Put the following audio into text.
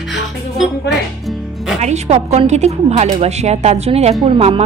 Arish popcorn খেতে খুব ভালোবাসে, আর তার জন্য দেখো ওর মাম্মা।